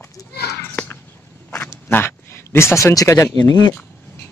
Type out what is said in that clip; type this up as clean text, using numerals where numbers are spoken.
Nah, di stasiun Cikajang ini.